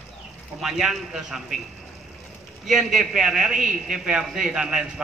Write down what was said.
Memanjang ke samping. Yén DPR RI, DPRD, dan lain sebagainya.